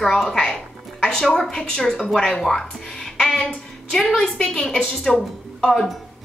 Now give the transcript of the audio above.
Girl, okay. I show her pictures of what I want. And generally speaking, it's just a